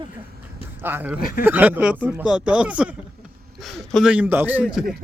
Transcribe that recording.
아, 또 악수. 선생님도 악수.